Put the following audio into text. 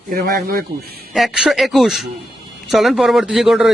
এটা ভাই 121। 121। চলেন পরবর্তী যে গরুটা।